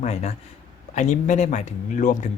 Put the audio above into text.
ใหม่นะ อันนี้ไม่ได้หมายถึงรวมถึง